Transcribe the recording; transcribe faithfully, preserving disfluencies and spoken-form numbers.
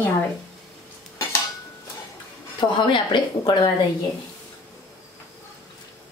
આવે. તો હવે આપણે ઉકળવા દઈએ.